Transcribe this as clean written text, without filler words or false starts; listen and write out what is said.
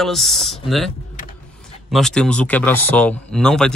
Elas, né? Nós temos o quebra-sol, não vai ter.